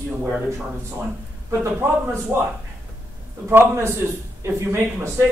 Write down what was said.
You where to turn and so on. But the problem is what? The problem is if you make a mistake,